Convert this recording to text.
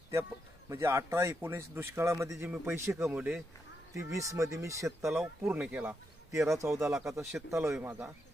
त्या म्हणजे 18-19 दुष्काळामध्ये जे मी पैसे कमवले ती 20मध्ये मी शेततलाव पूर्ण केला. 13-14 लाखाचा शेततलाव आहे माझा.